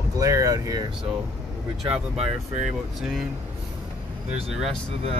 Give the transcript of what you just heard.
Glare out here, so we'll be traveling by our ferry boat soon. There's the rest of the